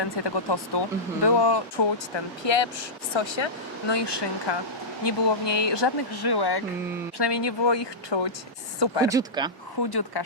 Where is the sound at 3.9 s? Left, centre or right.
Left.